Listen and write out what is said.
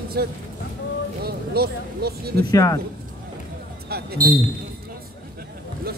Two shot. Mali.